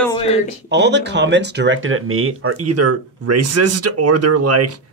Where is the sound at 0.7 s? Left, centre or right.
Right.